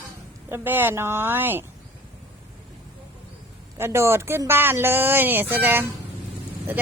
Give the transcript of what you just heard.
เจ้าแบ้น้อย กระโดดขึ้นบ้านเลยนี่แสดง